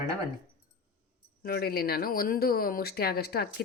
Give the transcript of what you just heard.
ಬನ್ನಿ. ನೋಡಿ, ಇಲ್ಲಿ ನಾನು ಒಂದು ಮುಷ್ಟಿ ಆಗಷ್ಟು ಅಕ್ಕಿ.